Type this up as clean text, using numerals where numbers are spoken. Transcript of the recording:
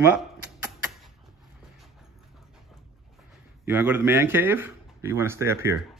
Come up. You want to go to the man cave? Or you want to stay up here?